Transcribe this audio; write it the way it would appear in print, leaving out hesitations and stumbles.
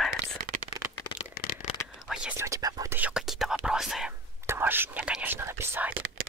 Нравится. А если у тебя будут еще какие-то вопросы, ты можешь мне, конечно, написать.